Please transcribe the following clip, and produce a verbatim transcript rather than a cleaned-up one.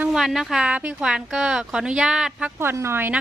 ทั้งวันนะคะ พี่ขวานก็ขออนุญาตพักผ่อนหน่อยนะ